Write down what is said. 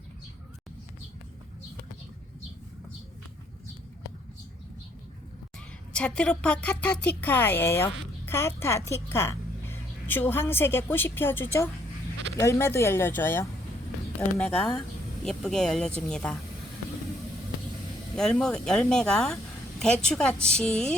자트로파 카타티카예요. 카타티카. 주황색의 꽃이 피어주죠. 열매도 열려줘요. 열매가 예쁘게 열려줍니다. 열매가 대추같이.